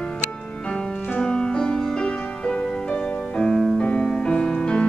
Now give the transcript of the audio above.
(no speech)